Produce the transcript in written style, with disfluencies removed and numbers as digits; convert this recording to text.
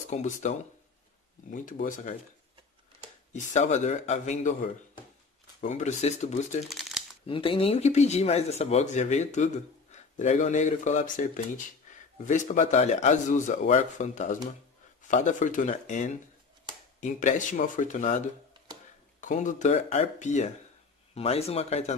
Combustão. Muito boa essa carta. E Salvador Avendorror. Vamos pro sexto booster. Não tem nem o que pedir mais dessa box, já veio tudo. Dragão Negro, Colapso Serpente. Vespa Batalha, Azusa, o Arco Fantasma. Fada Fortuna N. Empréstimo Afortunado. Condutor Arpia. Mais uma carta.